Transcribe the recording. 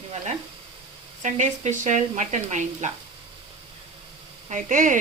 ఇవాళ Sunday special mutton మా ఇంట్లో. అయితే.